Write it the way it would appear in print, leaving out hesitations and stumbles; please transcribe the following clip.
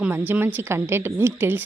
మంచి మంచి కంటెంట్ మీకు తెలిసి.